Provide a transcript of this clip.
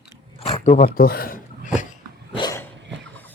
Two par two.